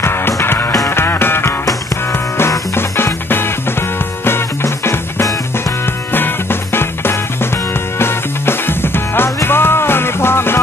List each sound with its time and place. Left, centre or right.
0.0 s music: left
2.7 s music: left
6.1 s music: left